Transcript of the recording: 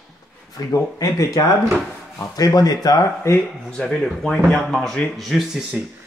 Frigo impeccable, en très bon état, et vous avez le coin garde-manger juste ici.